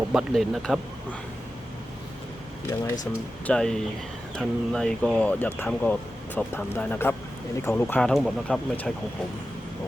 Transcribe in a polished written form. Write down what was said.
Brushless นะครับ ยังไงสนใจ ท่านใดก็อยากทำก็สอบถามได้นะครับอันนี้ของลูกค้าทั้งหมดนะครับ ไม่ใช่ของผม